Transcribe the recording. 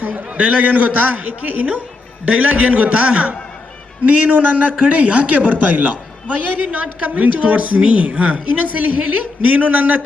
Dialogue ಏನ್ ಗೊತ್ತಾ? ಏಕೆ, ಏನು? ಡೈಲಾಗ್ ಏನ್ ಗೊತ್ತಾ? ನೀನು ನನ್ನ ಕಡೆ ಯಾಕೆ ಬರ್ತಾ ಇಲ್ಲ? Why are you not coming towards me? ಹಾ. ಇನ್ನೊಂದ್ಸಲಿ ಹೇಳಿ. ನೀನು ನನ್ನ.